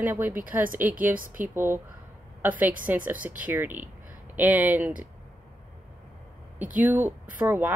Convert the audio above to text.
That way because it gives people a fake sense of security. And you, for a while,